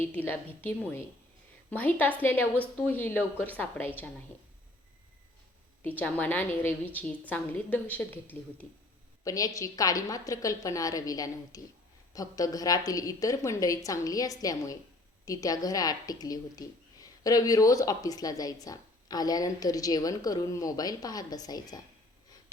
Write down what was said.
तिला भीतीमुळे माहीत असलेल्या वस्तूही लवकर सापडायच्या नाही. तिच्या मनाने रवीची चांगलीच दहशत घेतली होती. पण याची काडीमात्र कल्पना रवीला नव्हती. फक्त घरातील इतर मंडळी चांगली असल्यामुळे ती त्या घरात टिकली होती. रवी रोज ऑफिसला जायचा. आल्यानंतर जेवण करून मोबाईल पाहत बसायचा.